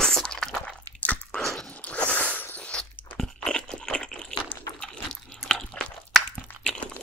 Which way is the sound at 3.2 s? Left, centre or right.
Centre.